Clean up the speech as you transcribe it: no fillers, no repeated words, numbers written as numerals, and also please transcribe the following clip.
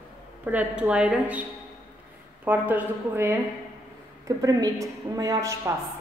Prateleiras, portas de correr, que permite um maior espaço.